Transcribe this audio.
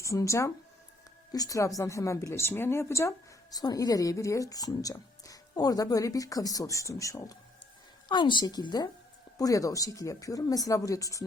Tutunacağım. 3 trabzan hemen birleşim yerine yapacağım. Sonra ileriye bir yere tutunacağım. Orada böyle bir kavis oluşturmuş oldum. Aynı şekilde buraya da o şekil yapıyorum. Mesela buraya tutun.